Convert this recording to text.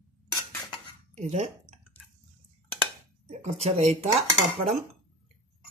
ഇത് കുറച്ച് റേത്ത, പപ്പടം.